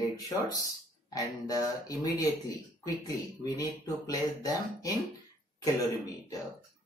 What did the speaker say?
Shots, and immediately, quickly, we need to place them in calorimeter.